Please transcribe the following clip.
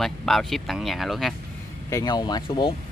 Bao ship tận nhà luôn ha. Cây ngâu mã số 4.